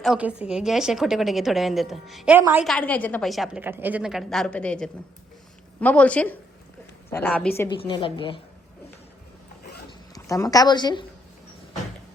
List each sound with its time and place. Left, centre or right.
0.0 s a woman's voice: centre
10.2 s a woman's voice: centre